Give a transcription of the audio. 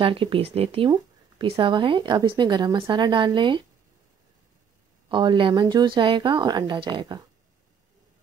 डाल के पीस लेती हूँ, पीसा हुआ है। अब इसमें गरम मसाला डाल रहे हैं और लेमन जूस जाएगा और अंडा जाएगा।